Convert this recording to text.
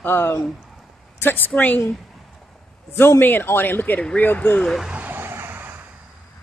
Touch screen, zoom in on it and look at it real good.